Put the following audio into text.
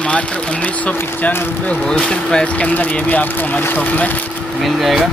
मात्र 1995 रुपये wholesale price के अंदर ये भी आपको हमारी शॉप में मिल जाएगा।